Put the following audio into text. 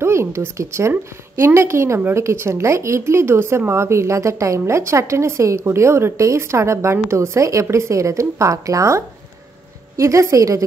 To Indu's kitchen. இன்றைக்கி நம்மளோட கிச்சனில் இட்லி தோசை மாவு இல்லாத டைமில் சட்டுன்னு செய்யக்கூடிய ஒரு டேஸ்டான பன் தோசை எப்படி செய்கிறதுன்னு பார்க்கலாம். இதை செய்கிறதுக்கு